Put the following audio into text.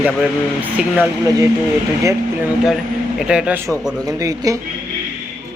তারপরে সিগন্যালগুলো যেহেতু A to Z kilometre, এটা এটা শো করবে, কিন্তু এতে।